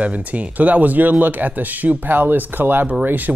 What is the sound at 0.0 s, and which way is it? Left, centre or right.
Speech, right.